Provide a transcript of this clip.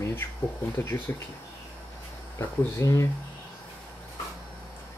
Por conta disso aqui. Da cozinha.